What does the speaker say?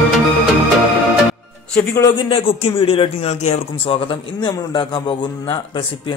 Shefeeq വ്ളോഗിന്റെ cooking വീഡിയോയിലോട്ട് നിങ്ങൾക്ക് ഏവർക്കും സ്വാഗതം. ഇന്ന് നമ്മൾ ഉണ്ടാക്കാൻ പോകുന്ന റെസിപ്പി.